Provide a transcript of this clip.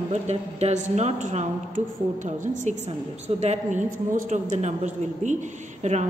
That does not round to 4600. So that means most of the numbers will be rounded.